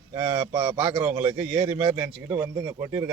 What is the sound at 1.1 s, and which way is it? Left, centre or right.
Speech, centre.